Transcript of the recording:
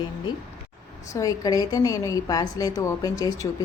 So ఇక్కడైతే నేను ఈ పార్సిల్ అయితే ఓపెన్ చేసి.